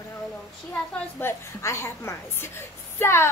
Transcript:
I don't know if she has hers, but I have mine. So.